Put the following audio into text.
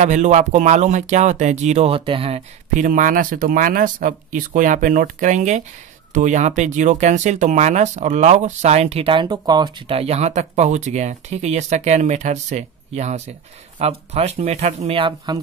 Value आपको मालूम है क्या होते हैं, जीरो होते हैं। फिर माइनस है तो माइनस, अब इसको यहाँ पे नोट करेंगे तो यहाँ पे जीरो कैंसिल तो माइनस और log sine theta into cos theta, यहाँ तक पहुँच गए हैं, ठीक है। ये सेकेंड मेथड से यहाँ से। अब फर्स्ट मेथड में आप हम।